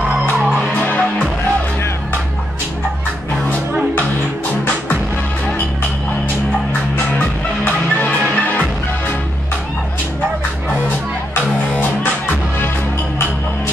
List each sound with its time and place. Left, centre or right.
0.6 s music: left
7.2 s music: left